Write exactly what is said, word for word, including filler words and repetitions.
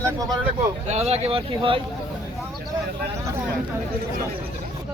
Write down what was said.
দেখা যাক এবার কি হয়।